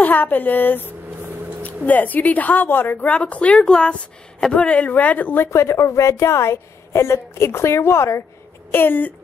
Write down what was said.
Happen is this. You need hot water. Grab a clear glass and put it in red liquid or red dye in clear water. In